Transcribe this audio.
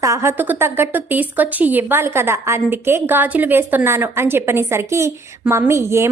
తాహతుకు తగ్గట్టు తీసుకొచ్చి ఇవ్వాలి కదా, అందుకే గాజులు వేస్తున్నాను అని చెప్పనేసరికి మమ్మీ ఏం